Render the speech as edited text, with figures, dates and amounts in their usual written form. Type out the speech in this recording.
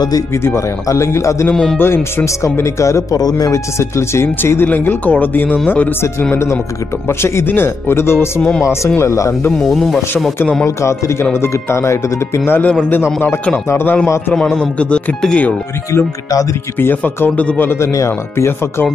വിധി പറയണം. അല്ലെങ്കിൽ അതിനു മുമ്പ് ഇൻഷുറൻസ് കമ്പനിക്കാർ പുറമെ വെച്ച് സെറ്റിൽ ചെയ്യും. ചെയ്തില്ലെങ്കിൽ കോടതിയിൽ നിന്ന് ഒരു സെറ്റിൽമെന്റ് നമുക്ക് കിട്ടും. പക്ഷെ ഇതിന് ഒരു ദിവസമോ മാസങ്ങളല്ല, 2-3 വർഷമൊക്കെ നമ്മൾ കാത്തിരിക്കണം ഇത് കിട്ടാനായിട്ട്. ഇതിന്റെ പിന്നാലെ വണ്ടി നമ്മൾ നടക്കണം. നടന്നാൽ മാത്രമാണ് നമുക്കിത് കിട്ടുകയുള്ളൂ. ഒരിക്കലും കിട്ടാതിരിക്കും. PF account ഇതുപോലെ തന്നെയാണ്. PF account.